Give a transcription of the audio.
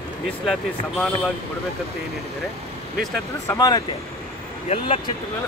ಮೀಸಲಾತಿ ಸಮಾನವಾಗಿ ಕೊಡಬೇಕಂತ ಏನು ಹೇಳಿದ್ದಾರೆ, ಮೀಸಲಾತಿ ಸಮಾನತೆ ಎಲ್ಲ ಕ್ಷೇತ್ರಗಳಲ್ಲೂ.